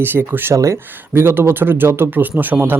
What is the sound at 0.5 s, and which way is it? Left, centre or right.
Speech, right.